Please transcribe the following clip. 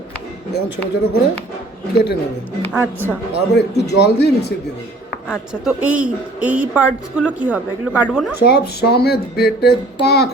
এরকম ছোটো ছোটো করে কেটে নেবে। আচ্ছা। তারপর একটু জল দিয়ে মিক্সি দিয়ে দেবে। আচ্ছা, তো এই এই পার্টসগুলো কি হবে? এগুলো কাটবো না? সব সমেত বেটে পাক।